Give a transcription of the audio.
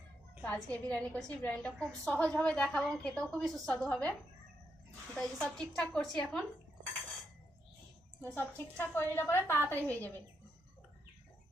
তো আজকে বিরিয়ানি করছি, বিরিয়ানিটা খুব সহজভাবে দেখাবো, খেতেও খুবই সুস্বাদু হবে। তো এই যে সব ঠিকঠাক করছি এখন, সব ঠিকঠাক করে নিলে পরে তাড়াতাড়ি হয়ে যাবে।